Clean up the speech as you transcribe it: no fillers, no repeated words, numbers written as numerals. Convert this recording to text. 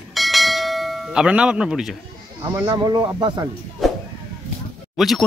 আপনার নাম, আপনার পরিচয়? আমার নাম হলো আব্বাস আলী। বলছি।